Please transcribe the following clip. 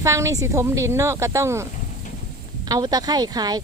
ฝั่งนี่สิถมดินเนาะก็ต้อง เอาตะไคร่ขาย